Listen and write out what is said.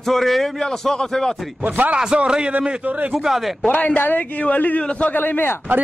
Tooreeye miyaa la soo qabtay baa tidhi? War Faarax asagoo rayida miyay toorrey ku gaadeen? Waraa indha adeegii iyo waalidii la soo galay miya?